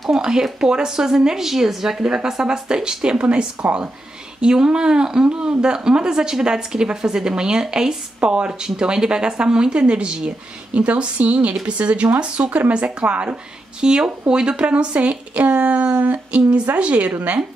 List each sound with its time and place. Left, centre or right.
0.1 s speech: centre
3.6 s speech: right
4.4 s a woman's voice: centre
16.0 s speech: right